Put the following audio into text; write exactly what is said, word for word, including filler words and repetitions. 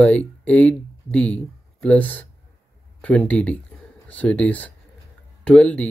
By eight d plus twenty d. So it is twelve d.